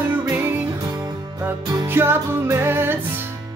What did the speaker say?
Gathering up for compliments.